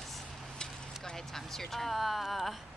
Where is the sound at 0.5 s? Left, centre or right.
Centre.